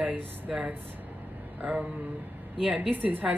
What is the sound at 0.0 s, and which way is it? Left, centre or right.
Speech, right.